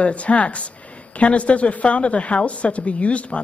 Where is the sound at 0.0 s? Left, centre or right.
Left.